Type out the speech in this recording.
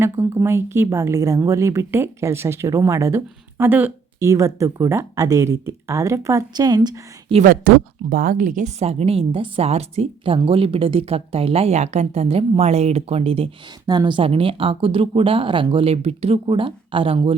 ಕುಂಕುಮ ಇಕ್ಕಿ ಬಾಗಿಲಿಗೆ ರಂಗೋಲಿ ಬಿಟ್ಟೆ ಕೆಲಸ ಶುರು ಮಾಡೋದು. ಅದು ಇವತ್ತು ಕೂಡ ಅದೇ ರೀತಿ. ಆದರೆ ಫಾರ್ ಚೇಂಜ್ ಇವತ್ತು ಬಾಗಿಲಿಗೆ ಸಗಣಿಯಿಂದ ಸಾರಿಸಿ ರಂಗೋಲಿ ಬಿಡೋದಕ್ಕಾಗ್ತಾಯಿಲ್ಲ. ಯಾಕಂತಂದರೆ ಮಳೆ ಹಿಡ್ಕೊಂಡಿದೆ. ನಾನು ಸಗಣಿ ಹಾಕಿದ್ರೂ ಕೂಡ ರಂಗೋಲಿ ಬಿಟ್ಟರೂ ಕೂಡ ಆ ರಂಗೋಲಿ.